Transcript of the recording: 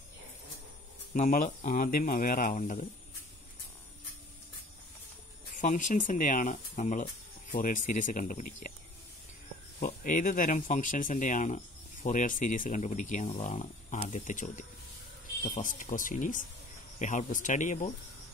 നമ്മൾ ആദ്യം അവെയർ ആവേണ്ടത് ഫങ്ഷൻസിന്റെയാണ് നമ്മൾ ഫോറിയർ സീരീസ് കണ്ടുപിടിക്കുക. അപ്പോൾ ഏത് തരം ഫങ്ഷൻസിന്റെയാണ് ഫോറിയർ സീരീസ് കണ്ടുപിടിക്കുക എന്നുള്ളതാണ് ആദ്യത്തെ ചോദ്യം. The first question is, we have to study about